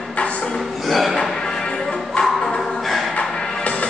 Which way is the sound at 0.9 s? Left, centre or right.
Centre.